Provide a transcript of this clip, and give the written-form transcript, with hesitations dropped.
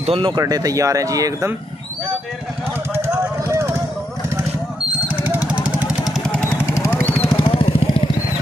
दोनों करडे तैयार हैं जी एकदम।